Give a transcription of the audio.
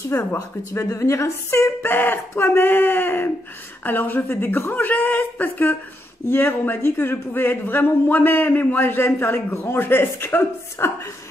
Tu vas voir que tu vas devenir un super toi-même. Alors je fais des grands gestes parce que hier on m'a dit que je pouvais être vraiment moi-même et moi j'aime faire les grands gestes comme ça.